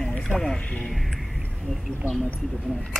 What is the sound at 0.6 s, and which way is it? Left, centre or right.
Speech, left.